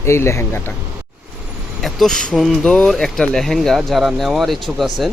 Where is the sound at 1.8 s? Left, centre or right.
Centre.